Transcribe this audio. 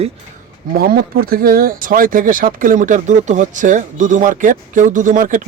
মোহাম্মদপুর থেকে 6 থেকে 7 কিলোমিটার দূরত্ব হচ্ছে দুদু মার্কেট। কেউ দুদু মার্কেট।